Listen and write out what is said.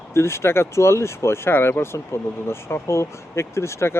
30 টাকা 44 পয়সা, 2.5% প্রণোদনা সহ 31 টাকা।